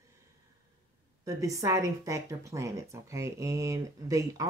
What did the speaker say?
The deciding factor planets, okay? And they